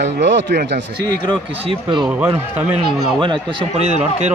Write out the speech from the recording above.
Los dos tuvieron chance. Sí, creo que sí, pero bueno, también una buena actuación por ahí del arquero.